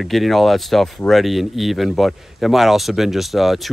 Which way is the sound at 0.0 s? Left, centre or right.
Centre.